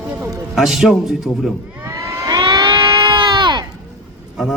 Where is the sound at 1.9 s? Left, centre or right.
Right.